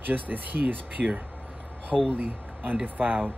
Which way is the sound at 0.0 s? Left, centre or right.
Right.